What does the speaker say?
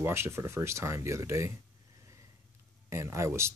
Watched it for the first time the other day, and I was